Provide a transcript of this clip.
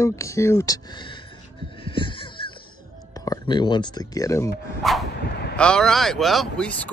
So cute. Part of me wants to get him. All right, well, we